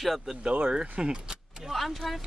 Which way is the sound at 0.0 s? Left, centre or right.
Centre.